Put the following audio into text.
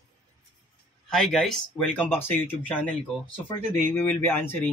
Hi guys! Welcome back sa YouTube channel ko. So for today, we will be answering